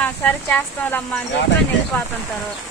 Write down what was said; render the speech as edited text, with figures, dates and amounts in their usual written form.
సరే చేస్తాంలమ్మా అని చెప్పి వెళ్ళిపోతుంటారు.